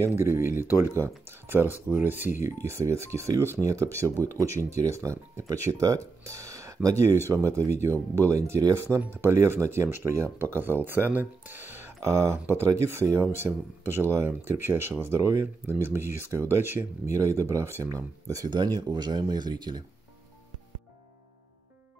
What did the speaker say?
Венгрию или только царскую Россию и Советский Союз. Мне это все будет очень интересно почитать. Надеюсь, вам это видео было интересно, полезно тем, что я показал цены. А по традиции я вам всем пожелаю крепчайшего здоровья, нумизматической удачи, мира и добра всем нам. До свидания, уважаемые зрители.